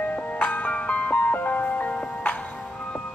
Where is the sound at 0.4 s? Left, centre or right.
Left.